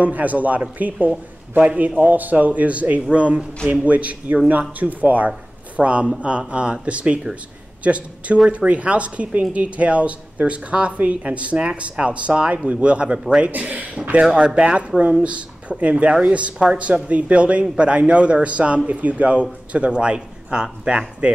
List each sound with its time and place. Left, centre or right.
0.0 s speech: right; by 21.0 s centre